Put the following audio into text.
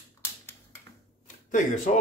Take the salt.